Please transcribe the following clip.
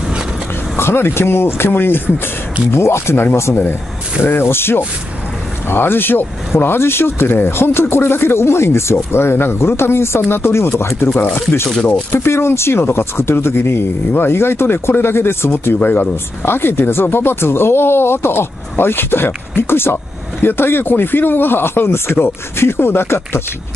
かなり煙、ブワーってなりますんでね。お塩。味塩。この味塩ってね、本当にこれだけでうまいんですよ。なんかグルタミン酸ナトリウムとか入ってるからでしょうけど、ペペロンチーノとか作ってる時に、まあ意外とね、これだけで済むっていう場合があるんです。開けてね、そのパパッと、おー、あった、あ、いけたやん。びっくりした。いや、大概ここにフィルムがあるんですけど、フィルムなかったし。